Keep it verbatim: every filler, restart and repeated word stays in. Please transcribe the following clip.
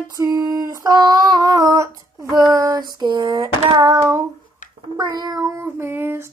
To start the skit now.